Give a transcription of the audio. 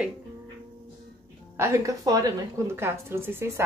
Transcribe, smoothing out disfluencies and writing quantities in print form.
Arranca fora, né, quando castra, não sei se vocês sabem.